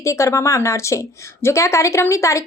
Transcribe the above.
રીતે કરવામાં આવનાર છે. જોકે આ કાર્યક્રમની તારીખ.